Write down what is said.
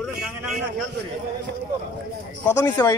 কত নিচ্ছে ভাই?